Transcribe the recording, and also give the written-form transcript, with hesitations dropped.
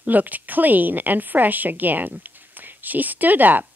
looked clean and fresh again. She stood up.